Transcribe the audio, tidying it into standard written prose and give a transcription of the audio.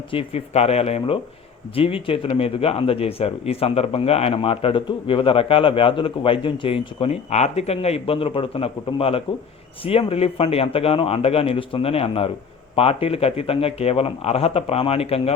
Chief whip కార్యాలయంలో GV చేతుల మీదుగా అందజేశారు. ఈ సందర్భంగా ఆయన మాట్లాడుతూ వివిధ రకాల వ్యాధులకు వైద్యం చేయించుకొని ఆర్థికంగా ఇబ్బందులు పడుతున్న కుటుంబాలకు CM relief fund ఎంతగానో అండగా నిలుస్తుందని అన్నారు. పార్టీలకు అతీతంగా కేవలం అర్హత ప్రామాణికంగా.